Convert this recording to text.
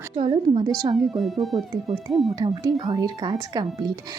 চলো তোমাদের সঙ্গে গল্প করতে করতে মোটামুটি ঘরের কাজ কমপ্লিট।